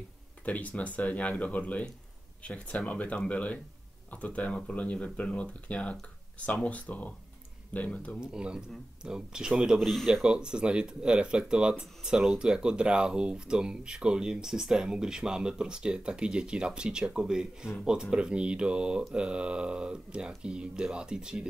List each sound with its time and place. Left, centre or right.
0.5 s speech: left
8.2 s speech: centre
9.8 s speech: centre
10.0 s speech: centre